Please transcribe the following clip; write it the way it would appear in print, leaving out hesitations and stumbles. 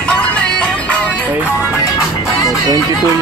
Okay. So, 22.